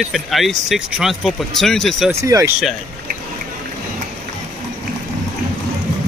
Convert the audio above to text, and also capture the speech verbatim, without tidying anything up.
And eighty-six Transport Platoons Association.